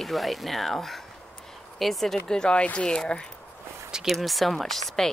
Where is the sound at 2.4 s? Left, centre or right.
Centre.